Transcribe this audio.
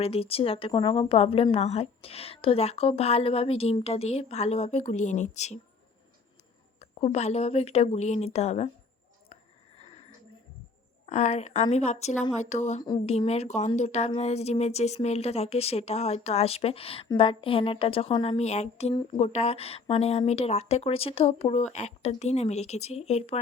দিচ্ছি যাতে কোনো রকম প্রবলেম না হয়। তো দেখো ভালোভাবে ডিমটা দিয়ে ভালোভাবে গুলিয়ে নিচ্ছি, খুব ভালোভাবে এটা গুলিয়ে নিতে হবে। আর আমি ভাবছিলাম হয়তো ডিমের গন্ধটা, মানে ডিমের যে স্মেলটা থাকে সেটা হয়তো আসবে, বাট হেনাটা যখন আমি একদিন গোটা, মানে আমি এটা রাতে করেছি তো পুরো একটা দিন আমি রেখেছি। এরপর।